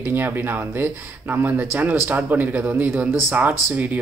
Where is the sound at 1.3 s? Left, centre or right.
Right.